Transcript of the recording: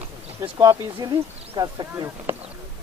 इसको आप इजीली कर सकते हो।